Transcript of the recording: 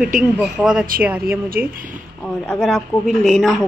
Fitting बहुत अच्छी आ रही है मुझे। और अगर आपको भी लेना हो।